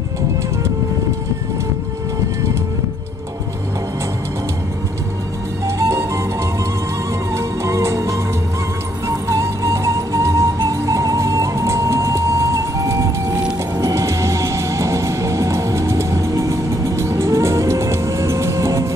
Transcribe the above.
(no speech)